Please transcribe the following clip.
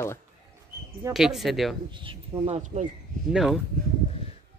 O que que você deu? Filmar as coisas. Não.